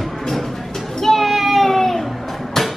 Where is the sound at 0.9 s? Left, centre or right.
Centre.